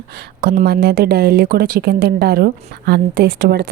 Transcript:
కొంతమంది అయితే డైలీ కూడా చికెన్ తింటారు, అంత ఇష్టపడతారు.